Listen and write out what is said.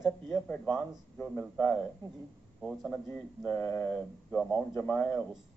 अच्छा, PF advance जो मिलता है जी, वो सनत जी, जो अमाउंट जमा है उस।